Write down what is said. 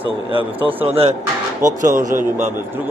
Są jakby w tą stronę, po przełożeniu mamy w drugą.